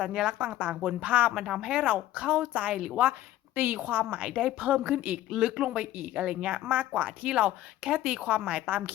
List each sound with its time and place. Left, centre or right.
0.0 s a woman's voice: centre
1.3 s a woman's voice: centre; by 4.0 s right
4.1 s speech: centre
5.3 s speech: centre